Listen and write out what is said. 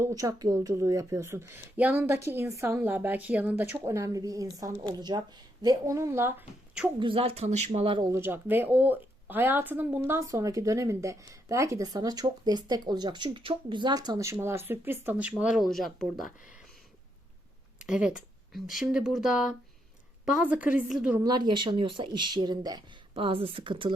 Uçak yolculuğu yapıyorsun. Yanındaki insanla, belki yanında çok önemli bir insan olacak ve onunla çok güzel tanışmalar olacak ve o hayatının bundan sonraki döneminde belki de sana çok destek olacak. Çünkü çok güzel tanışmalar, sürpriz tanışmalar olacak burada. Evet, şimdi burada bazı krizli durumlar yaşanıyorsa iş yerinde, bazı sıkıntılı